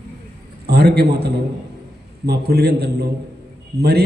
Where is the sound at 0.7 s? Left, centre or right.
Right.